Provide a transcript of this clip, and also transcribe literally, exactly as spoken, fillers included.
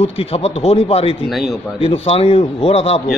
की खपत हो नहीं पा रही थी, नहीं हो पा रही, ये नुकसान ही हो रहा था आप लोग।